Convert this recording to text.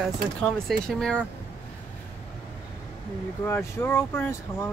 That's a conversation mirror. Your garage door openers, along